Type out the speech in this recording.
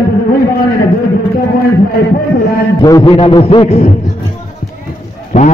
Rebound and a good for 2 points by Portland. Jersey number 6.